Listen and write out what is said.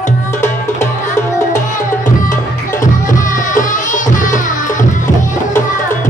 (no speech)